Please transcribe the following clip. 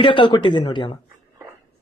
Video call ಕೊಟ್ಟಿದ್ದೀನಿ ನೋಡಿ ಅಮ್ಮ.